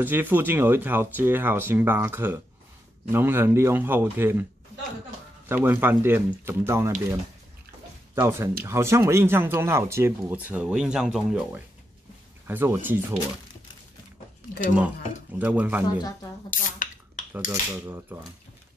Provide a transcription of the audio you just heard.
其实附近有一条街，还有星巴克，那我们可能利用后天再问饭店怎么到那边。造成好像我印象中他有接驳车，我印象中有欸，还是我记错了？你可以问他。我在问饭店。抓抓抓抓抓抓抓抓。